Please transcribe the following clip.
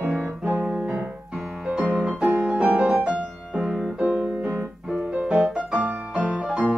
(no speech)